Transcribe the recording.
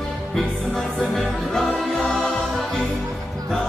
Pisana se med rodjaki.